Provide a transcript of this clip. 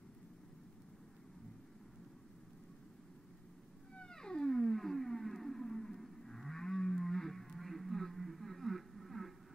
(no speech)